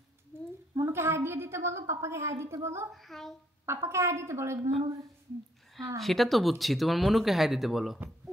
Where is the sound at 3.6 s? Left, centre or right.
Right.